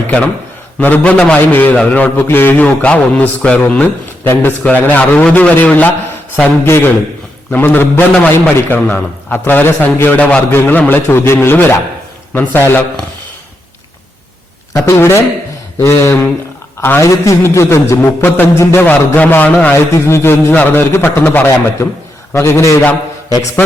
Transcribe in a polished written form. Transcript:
പഠിക്കണം, നിർബന്ധമായും എഴുതാം. ഒരു നോട്ട്ബുക്കിൽ എഴുതി നോക്കുക. 1 സ്ക്വയർ 1, 2 സ്ക്വയർ, അങ്ങനെ 60 വരെയുള്ള സംഖ്യകൾ നമ്മൾ നിർബന്ധമായും പഠിക്കണം എന്നാണ്. അത്ര വരെ സംഖ്യയുടെ വർഗ്ഗങ്ങൾ നമ്മളെ ചോദ്യങ്ങളിൽ വരാം. മനസ്സിലായല്ലോ? അപ്പൊ ഇവിടെ 1225, 35-ന്റെ വർഗമാണ് 1225 എന്ന് അറിഞ്ഞവർക്ക് പെട്ടെന്ന് പറയാൻ പറ്റും. നമുക്ക് എങ്ങനെ എഴുതാം? എക്സ്.